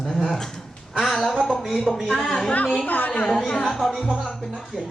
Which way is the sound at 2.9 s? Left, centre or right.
Left.